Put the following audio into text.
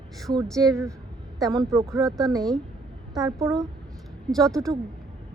সূর্যের তেমন প্রখরতা নেই, তারপরও যতটুকু।